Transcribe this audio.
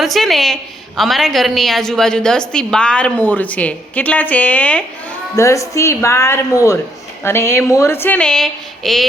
છે ને, અમારા ઘરની આજુબાજુ 10થી 12 મોર છે. કેટલા છે? 10થી 12 મોર. અને એ મોર છે ને એ.